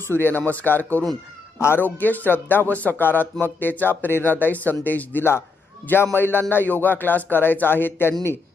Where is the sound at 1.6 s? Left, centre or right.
Left.